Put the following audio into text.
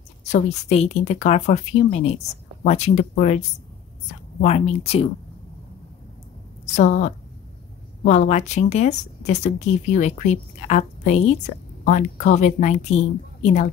So we stayed in the car for a few minutes, watching the birds warming too. So while watching this, just to give you a quick update on COVID-19 in.